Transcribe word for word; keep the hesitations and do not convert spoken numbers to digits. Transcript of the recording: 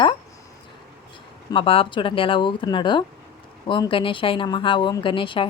మా బాబు చూడండి ఎలా ఊగుతున్నాడో. ఓం గణేశాయ నమః, ఓం గణేశాయ.